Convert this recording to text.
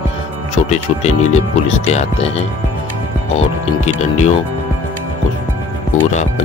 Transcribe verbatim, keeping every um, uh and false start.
छोटे छोटे नीले फूल इसके आते हैं और इनकी डंडियों को पूरा।